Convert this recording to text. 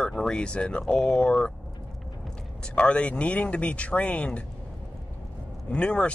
Reason, or are they needing to be trained numerous